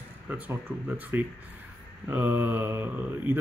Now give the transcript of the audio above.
That's not true. That's fake. Either.